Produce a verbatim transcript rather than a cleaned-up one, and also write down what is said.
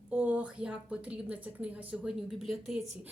Ох, як потрібна ця книга сьогодні у бібліотеці.